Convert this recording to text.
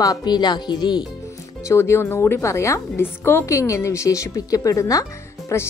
ബാപ്പി ലാഹിരി. ചോദ്യം ഒന്നുകൂടി പറയാം. ഡിസ്കോ കിങ് എന്ന് വിശേഷിപ്പിക്കപ്പെടുന്ന